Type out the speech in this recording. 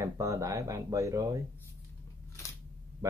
7ដែរបាន300។